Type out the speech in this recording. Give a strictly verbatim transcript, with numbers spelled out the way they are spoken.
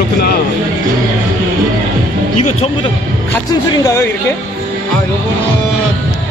그렇구나. 이거 전부 다 같은 술인가요, 이렇게? 아, 요거는.